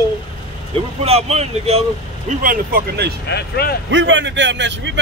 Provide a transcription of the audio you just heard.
If we put our money together, we run the fucking nation. That's right. We run the damn nation. We